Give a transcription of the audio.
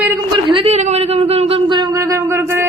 এরকম করে ফেলে দিয়ে এরকম এরকম এরকম এরকম করে করে করে করে।